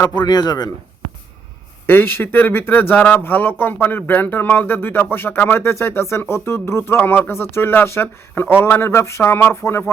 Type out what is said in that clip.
তারপরে নিয়ে যাবেন। এই শীতের ভিতরে যারা ভালো কোম্পানির ব্র্যান্ডের মাল দিয়ে দুইটা পয়সা কামাইতে চাইতেছেন, অতি দ্রুত আমার কাছে চলে আসেন। কারণ অনলাইনের ব্যবসা আমার ফোনে।